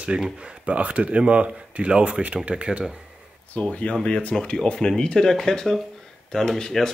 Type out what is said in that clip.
Deswegen beachtet immer die Laufrichtung der Kette. So, hier haben wir jetzt noch die offene Niete der Kette. Da nehme ich erst.